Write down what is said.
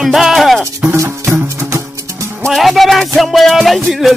Ba. Mo ya da ba sambo ya la zile.